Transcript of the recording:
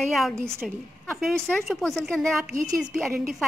Out the study. अपने research proposal के अंदर आप ये चीज़ भी आइडेंटिफाई।